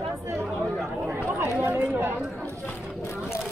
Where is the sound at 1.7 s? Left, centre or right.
Right.